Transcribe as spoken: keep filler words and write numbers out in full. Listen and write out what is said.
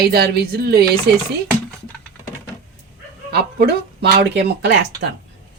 ఐదారు విజిల్లు వేసేసి అప్పుడు మామిడికాయ ముక్కలు వేస్తాను.